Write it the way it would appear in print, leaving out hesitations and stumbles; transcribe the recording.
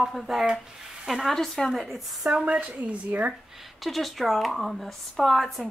Off of there. And I just found that it's so much easier to just draw on the spots and